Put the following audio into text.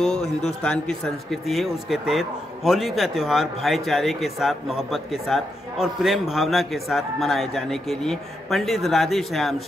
हिंदुस्तान की संस्कृति है उसके तहत होली का त्यौहार भाईचारे के साथ, मोहब्बत के साथ और प्रेम भावना के साथ मनाए जाने के लिए पंडित राधेश्याम।